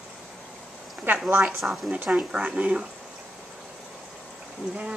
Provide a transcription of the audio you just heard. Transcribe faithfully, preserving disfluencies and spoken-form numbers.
I've got the lights off in the tank right now. And then